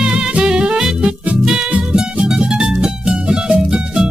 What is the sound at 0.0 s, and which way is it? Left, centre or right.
Music, right.